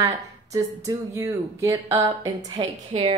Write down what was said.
Just do you. Get up and take care.